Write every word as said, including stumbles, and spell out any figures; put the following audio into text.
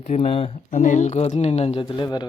ನಾನು ಎಲ್ಲಿಗೆ ಹೋದ್ರು ನೀನು ನನ್ನ ಜೊತೆಲೇ ಬರ್ಬೇಕು.